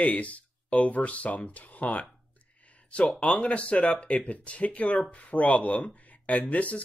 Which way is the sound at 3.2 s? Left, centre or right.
Left.